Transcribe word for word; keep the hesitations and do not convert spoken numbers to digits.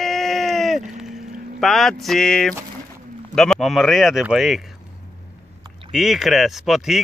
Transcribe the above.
Paci. Do më më rrjeti, po ik. Ikre, s'po t'ik.